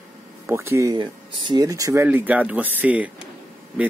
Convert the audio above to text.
Porque se ele tiver ligado, você